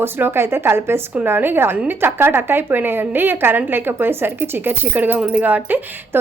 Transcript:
దోశలోకి అయితే కలిపేసుకున్నాను. ఇక అన్నీ టక్కా టక్కా అయిపోయినాయండి. ఇక కరెంట్ లేకపోయేసరికి చీకటి చీకటిగా ఉంది కాబట్టి.